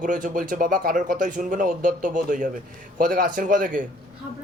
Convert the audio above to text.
রয়েছে, বলছে বাবা কারোর কথাই শুনবে না, অধ্যত্ত বোধ হয়ে যাবে। কোথা থেকে আসছেন? কোথা থেকে?